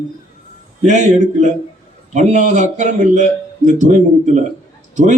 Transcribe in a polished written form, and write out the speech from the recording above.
ஏன் எடுக்கல? பண்ணாத அக்கறம் இல்லை இந்த துறைமுகத்தில். துறை.